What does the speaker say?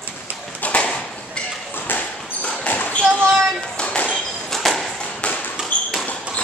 Go, Lauren.